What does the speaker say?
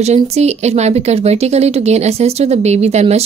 Emergency, it might be cut vertically to gain access to the baby that much.